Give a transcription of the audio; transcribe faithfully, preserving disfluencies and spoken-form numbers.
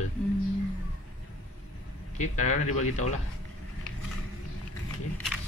Hmm. Okey, kadang-kadang dia bagi tahulah. Okey.